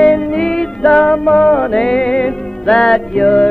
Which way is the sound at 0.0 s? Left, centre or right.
Centre.